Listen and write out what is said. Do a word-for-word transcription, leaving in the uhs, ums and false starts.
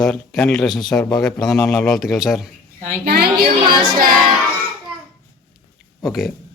Sir, கேண்டில்ரேஷன் சார்பாக பிறந்தநாள் நல்வாழ்த்துக்கள் sir. Thank you. Okay.